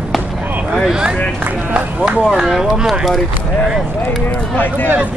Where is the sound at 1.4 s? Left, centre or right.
Right.